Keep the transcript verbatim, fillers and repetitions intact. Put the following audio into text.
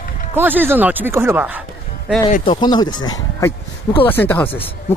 今シーズンのちびっこ広場。えー、っと、こんな風ですね。はい。向こうがセンターハウスです。向